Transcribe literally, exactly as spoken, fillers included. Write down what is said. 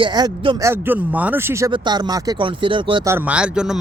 একদম একজন মানুষ হিসেবে তার মাকে কনসিডার করে তার মায়ের জন্য।